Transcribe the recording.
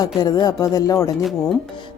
ആക്കരുത്, അപ്പോൾ അതെല്ലാം ഉടഞ്ഞു പോവും.